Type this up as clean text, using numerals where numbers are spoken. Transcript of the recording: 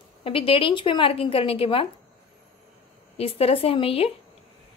अभी 1.5 इंच पे मार्किंग करने के बाद इस तरह से हमें ये।